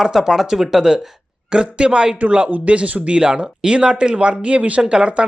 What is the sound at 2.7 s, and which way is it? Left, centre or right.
Speech, right.